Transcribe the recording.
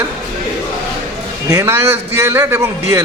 NIOS D.El.Ed এবং DL.